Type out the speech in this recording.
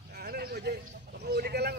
Ano mo, Jay? Makahuli ka lang.